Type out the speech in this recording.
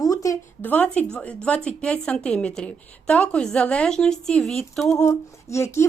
Бути 20-25 см. Також в залежності від того, які